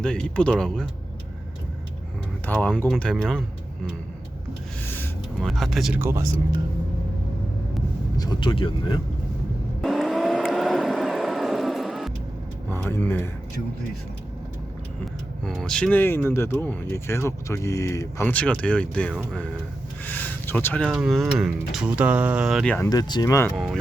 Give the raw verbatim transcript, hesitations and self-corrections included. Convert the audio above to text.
이쁘더라고요. 어, 다 완공되면 음, 아마 핫해질 것 같습니다. 저쪽이었나요? 아, 있네. 지금도 있어. 어, 시내에 있는데도 이게 계속 저기 방치가 되어 있네요. 예. 저 차량은 두 달이 안 됐지만 어,